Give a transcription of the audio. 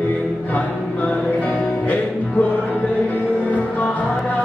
என் கன்மலை, என் கோட்டையுமான.